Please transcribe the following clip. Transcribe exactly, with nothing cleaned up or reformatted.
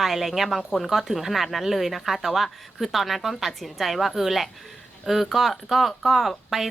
อะไรเงี้ยบางคนก็ถึงขนาดนั้นเลยนะคะ แต่ว่าคือตอนนั้นป้อมตัดสินใจว่าเออแหละ เออก็ก็ก็ไป